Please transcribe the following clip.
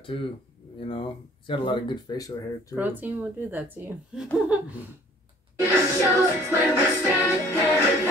Too, you know, he's got a lot of good facial hair too. Protein will do that to you. Shows when we stand hand in